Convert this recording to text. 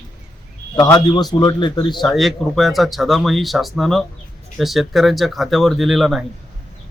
10 दिवस उलटले तरी 1 रुपयाचा छदामही शासनानं त्या शेतकऱ्यांच्या खात्यावर दिलेला नाही.